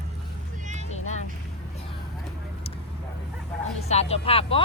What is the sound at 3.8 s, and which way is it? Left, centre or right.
Speech, centre.